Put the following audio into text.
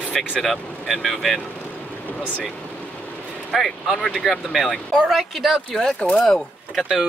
Fix it up and move in. We'll see. All right, onward to grab the mailing. All right, dokie, whoa. Got